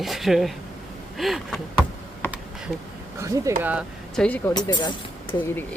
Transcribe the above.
얘를 걸이대가, 저희 집 걸이대가 그 이렇게.